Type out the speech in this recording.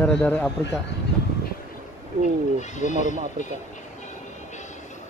Daerah-daerah Afrika. Rumah-rumah Afrika.